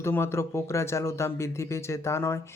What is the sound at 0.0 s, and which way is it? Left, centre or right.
Speech, left.